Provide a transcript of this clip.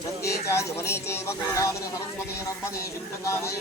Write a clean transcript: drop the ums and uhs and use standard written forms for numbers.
గంగే చ యమునే చైవ గోదావరి సరస్వతే నర్మదే సింధు.